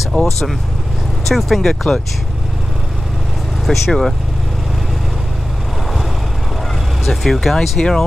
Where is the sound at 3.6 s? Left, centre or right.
Centre.